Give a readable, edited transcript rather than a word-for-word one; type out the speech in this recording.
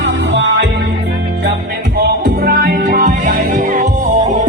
ไว้ จะเป็นของใครชายใดโต